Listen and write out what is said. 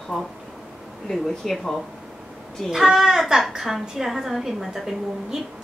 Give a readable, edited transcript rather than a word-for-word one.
ป๊อปหรือว่าเคป๊อป J ถ้าจากครั้งที่แล้วถ้าจะไม่ผิดเหมือนจะเป็นวงญี่